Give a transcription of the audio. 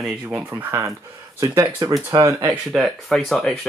As you want from hand. So decks that return extra deck, face up extra